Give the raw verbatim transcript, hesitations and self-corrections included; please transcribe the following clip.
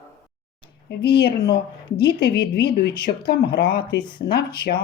Вірно, діти відвідують, щоб там гратись, навчатись.